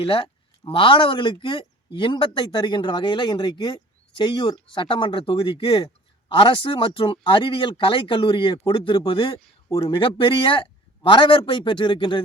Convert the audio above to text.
மாணவர்களுக்கு இன்பத்தை தருகின்ற வகையில் இன்றைக்கு செய்யூர் சட்டமன்ற தொகுதிக்கு அரசு மற்றும் அறிவியல் கலைக்கல்லூரியை கொடுத்திருப்பது ஒரு மிகப்பெரிய வரவேற்பை பெற்றிருக்கின்றது.